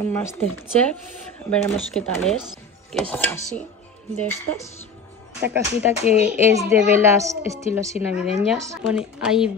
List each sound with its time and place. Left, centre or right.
0.0 s a woman's voice: centre
5.5 s a child's voice: centre